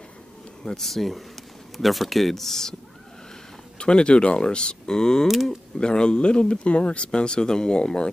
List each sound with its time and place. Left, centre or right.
0.7 s speech: centre
3.7 s speech: left
5.3 s speech: centre
5.8 s speech: left
7.1 s speech: centre